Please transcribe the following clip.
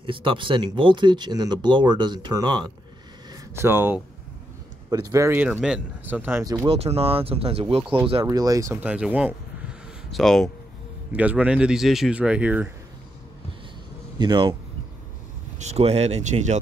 It stops sending voltage, and then the blower doesn't turn on. But it's very intermittent. Sometimes it will turn on, sometimes it will close that relay, sometimes it won't. So you guys run into these issues right here, just go ahead and change out.